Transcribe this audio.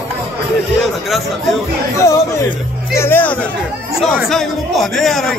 Beleza, graças a Deus. Beleza? Só o sangue no cordeiro, hein?